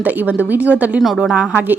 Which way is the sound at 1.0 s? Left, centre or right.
Centre.